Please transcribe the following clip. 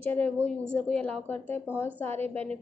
है वो यूज़र को अलाउ करते हैं बहुत सारे।